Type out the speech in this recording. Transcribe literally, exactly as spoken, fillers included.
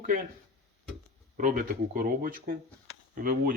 Роблять таку коробочку, виводять.